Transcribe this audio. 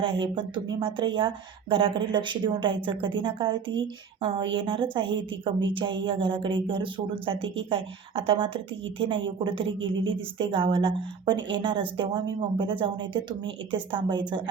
आहे, पण तुम्ही मात्र या घराकडे लक्ष देऊन राहायचं. कधी ना काय ती येणारच आहे ती कमळीची आई या घराकडे. घर सोडून जाते की काय? आता मात्र ती इथे नाही आहे, कुठंतरी गेलेली दिसते गावाला, पण येणारच. तेव्हा मी मुंबईला जाऊन येते, तुम्ही इथेच थांबायचं.